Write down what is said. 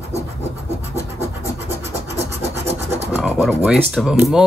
Oh, what a waste of a